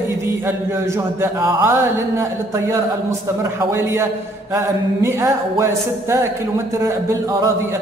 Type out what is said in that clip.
ذي الجهد عال للتيار المستمر حوالي 106 كيلومتر بالأراضي.